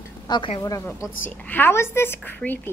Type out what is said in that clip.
Okay, whatever. Let's see. How is this creepy?